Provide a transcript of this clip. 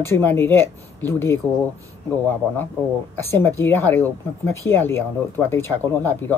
မှာနေတဲ့လူတွေကိုဟိုပါပေါ့နော်ဟိုအဆင်မပြေတဲ့ဟာတွေကိုမဖြစ်ရလေအောင်လို့သူကသေချာအကုန်လုံးလှပြီးတော့။